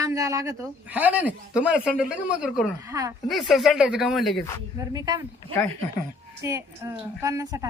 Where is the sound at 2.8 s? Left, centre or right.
Centre.